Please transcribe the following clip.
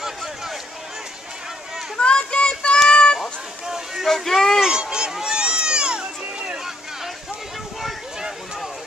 Come on, defense! Go D!